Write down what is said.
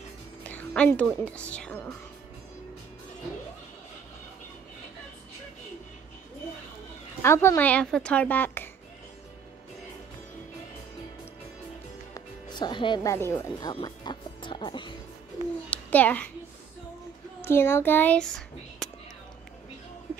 I'm doing this channel. I'll put my avatar back so everybody will know my avatar. There. Do you know, guys?